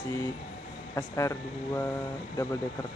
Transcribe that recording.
Si SR2 double decker.